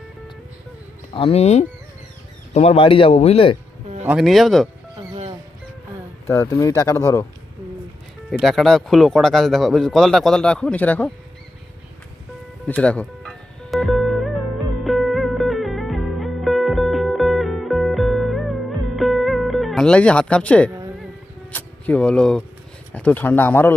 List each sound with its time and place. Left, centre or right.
1.1 s speech: left
4.0 s speech: centre
6.2 s speech: centre
8.3 s speech: centre
12.6 s music: centre
21.5 s speech: centre